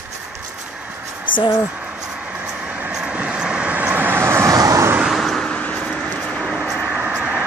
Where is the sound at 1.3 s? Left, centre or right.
Left.